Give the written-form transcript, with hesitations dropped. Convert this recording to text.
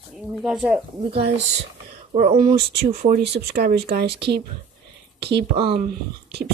We're almost to 40 subscribers, guys. Keep.